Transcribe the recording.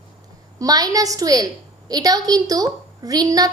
-12, এটাও কিন্তু ঋণাত্মক।